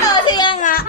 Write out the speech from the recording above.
Siya nga.